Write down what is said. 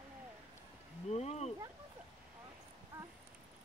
Moo.